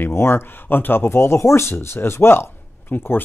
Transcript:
Anymore, on top of all the horses as well. Of course,